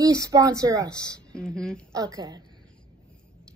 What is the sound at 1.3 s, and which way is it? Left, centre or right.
Speech, centre.